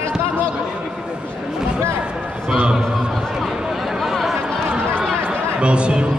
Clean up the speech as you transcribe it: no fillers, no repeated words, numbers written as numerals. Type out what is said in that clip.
Балл синему.